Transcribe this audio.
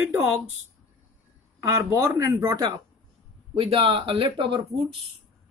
Dogs are born and brought up with the leftover foods.